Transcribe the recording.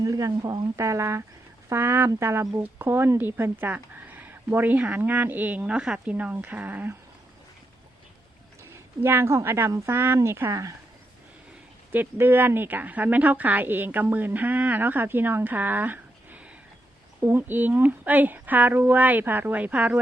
เรื่องของแต่ละฟาร์มแต่ละบุคคลที่เพิ่นจะ บริหารงานเองเนาะค่ะ พี่น้องค่ะ อย่างของอดัมฟาร์มนี่ค่ะ 7 เดือนนี่กะค่ะแม่นเท่าขายเองกับ15,000เนาะค่ะ พี่น้องค่ะ อุงอิง เอ้ย พารวย พารวย พารวย